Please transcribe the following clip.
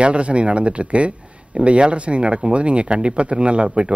ஏழரை சனி நடந்துட்டுருக்கு. இந்த ஏழரை சனி நடக்கும்போது நீங்கள் கண்டிப்பாக திருநள்ளாறு போயிட்டு.